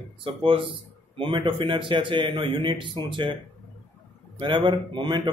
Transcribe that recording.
Suppose moment of inertia છે, એનો unit શું છે, બરાબર? મોમેન્ટ.